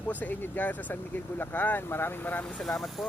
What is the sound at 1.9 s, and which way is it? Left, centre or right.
Speech, left.